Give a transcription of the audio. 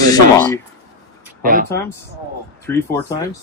是吗？ How many times? Three, four times.